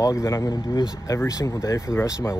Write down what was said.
Then I'm gonna do this every single day for the rest of my